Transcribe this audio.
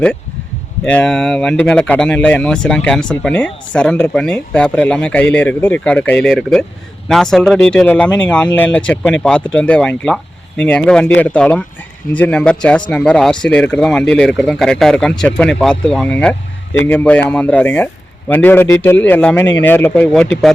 வண்டி மேலே கடன் இல்லை, என்ஓசிலாம் கேன்சல் பண்ணி சரண்டர் பண்ணி பேப்பர் எல்லாமே கையிலே இருக்குது, ரெக்கார்டு கையிலே இருக்குது. நான் சொல்கிற டீட்டெயில் எல்லாமே நீங்கள் ஆன்லைனில் செக் பண்ணி பார்த்துட்டு வந்தே வாங்கிக்கலாம். நீங்கள் எங்கே வண்டி எடுத்தாலும் engine number, chase number, ஆர்சியில் இருக்கிறதும் வண்டியில் இருக்கிறதும் கரெக்டாக இருக்கான்னு செக் பண்ணி பார்த்து வாங்குங்க. எங்கேயும் போய் ஏமாந்துடாதீங்க. வண்டியோட டீட்டெயில் எல்லாமே நீங்கள் நேரில் போய் ஓட்டி பார்த்து.